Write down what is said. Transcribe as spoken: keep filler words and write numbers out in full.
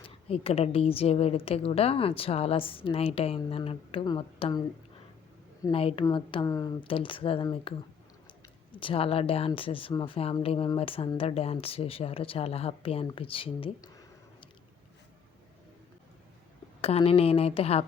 ఇక్కడ డీజే పెడితే కూడా చాలా నైట్ అయింది అన్నట్టు. మొత్తం నైట్ మొత్తం తెలుసు కదా మీకు, చాలా డ్యాన్సెస్, మా ఫ్యామిలీ మెంబర్స్ అందరు డ్యాన్స్ చేశారు. చాలా హ్యాపీ అనిపించింది. కానీ నేనైతే హ్యాపీ.